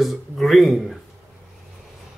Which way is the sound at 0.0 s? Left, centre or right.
Centre.